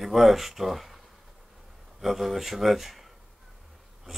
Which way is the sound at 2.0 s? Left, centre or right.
Centre.